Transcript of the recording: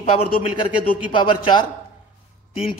Power 2 मिलकर के 2 की पावर 4, 3।